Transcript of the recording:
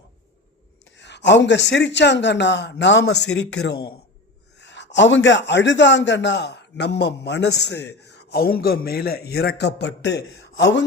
அவங்க சிரிச்சாங்கன்னா நாம சிரிக்கிறோம். அவங்க அழுதாங்கன்னா நம்ம மனசு அவங்க மேல இறக்கப்பட்டு அவங்க.